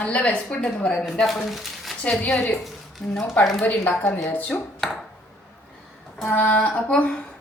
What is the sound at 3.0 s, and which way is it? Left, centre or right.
Speech, centre.